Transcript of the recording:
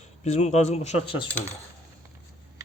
Biz bunun gazını boşaltacağız şu anda.